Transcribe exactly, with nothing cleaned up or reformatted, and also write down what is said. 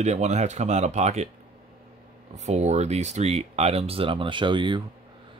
Didn't want to have to come out of pocket for these three items that I'm gonna show you.